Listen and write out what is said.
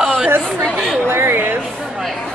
That's freaking hilarious.